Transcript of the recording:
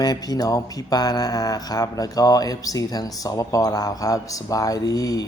แม่พี่น้องพี่ป้าน้าอาครับ แล้วก็ FC ทางสปปลาวครับ สบายดี.